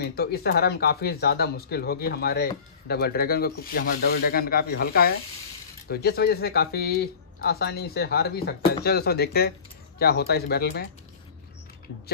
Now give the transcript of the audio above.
तो इससे हराना काफ़ी ज़्यादा मुश्किल होगी हमारे डबल ड्रैगन को, क्योंकि हमारा डबल ड्रैगन काफ़ी हल्का है, तो जिस वजह से काफ़ी आसानी से हार भी सकता है। चलो दोस्तों देखते हैं क्या होता है इस बैटल में।